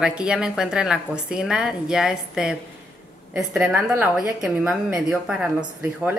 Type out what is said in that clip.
Aquí ya me encuentro en la cocina, ya estrenando la olla que mi mami me dio para los frijoles.